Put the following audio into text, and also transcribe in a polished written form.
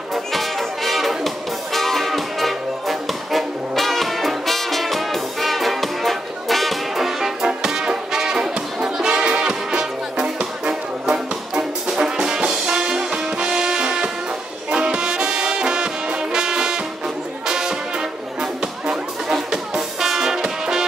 (no speech)